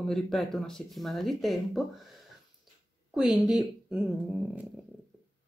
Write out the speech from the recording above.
Come ripeto, una settimana di tempo. Quindi.